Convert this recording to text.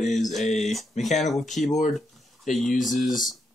It is a mechanical keyboard. It uses